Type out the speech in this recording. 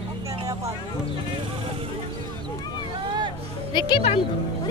Ricky بند۔